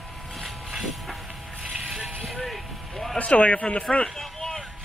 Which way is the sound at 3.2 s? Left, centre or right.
Left.